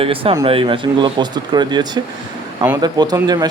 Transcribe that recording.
গেছে, আমরা এই মেশিনগুলো প্রস্তুত করে দিয়েছি। আমাদের প্রথম যে